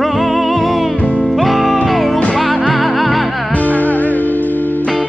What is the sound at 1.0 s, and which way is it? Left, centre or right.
Music, left.